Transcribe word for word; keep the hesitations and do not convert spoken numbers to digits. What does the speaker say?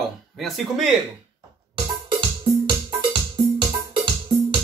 Vem assim comigo!